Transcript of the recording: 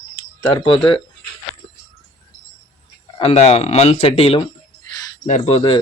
தற்போது அந்த மண் சட்டியிலும் தற்போது.